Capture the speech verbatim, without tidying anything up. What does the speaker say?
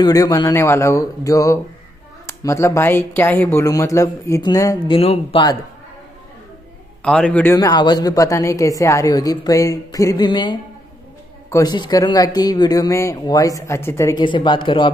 Video बनाने वाला हूँ जो मतलब भाई क्या ही बोलूँ, मतलब इतने दिनों बाद, और वीडियो में आवाज़ भी पता नहीं कैसे आ रही होगी, पर फिर भी मैं कोशिश करूँगा कि वीडियो में वॉइस अच्छे तरीके से बात करूँ।